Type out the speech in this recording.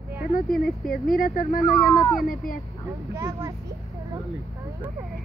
Que no tienes pies. Mira, tu hermano ya no tiene pies. Aunque hago así, solo camino, pero.